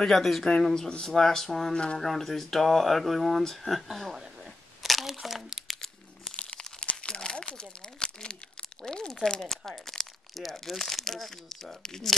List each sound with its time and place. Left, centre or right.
0.0 s speech: centre
4.8 s crumpling: centre
6.3 s crumpling: left
8.8 s speech: centre